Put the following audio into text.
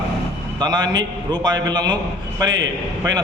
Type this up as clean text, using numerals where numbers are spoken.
ధనాన్ని, రూపాయి బిళ్ళలను మరి పైన.